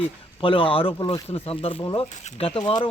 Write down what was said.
పలు ఆరోపణలు వస్తున్న సందర్భంలో గత వారం.